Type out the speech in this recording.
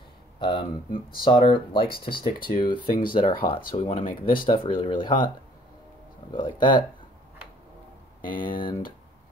Solder likes to stick to things that are hot, so we want to make this stuff really, really hot. So I'll go like that, and